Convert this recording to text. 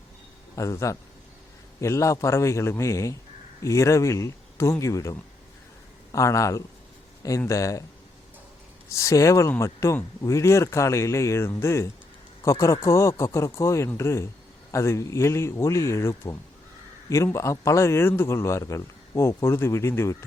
அதுதான். எல்லா பறவைகளுமே இரவில் தூங்கிவிடும். ஆனால் இந்த சேவல் மட்டும் விடியற்காலையிலே எழுந்து கொக்கரக்கோ கொக்கரக்கோ என்று அது ஒலி எழுப்பும். பலர் எழுந்து கொள்வார்கள், ஓ பொழுது விடிந்து விட்டது.